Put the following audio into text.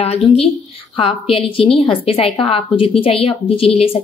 डाल दूंगी हाफ प्याली चीनी, हस्बे जायका, आपको जितनी चाहिए आप उतनी चीनी ले सकते।